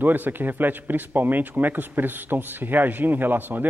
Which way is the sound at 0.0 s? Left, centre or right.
Right.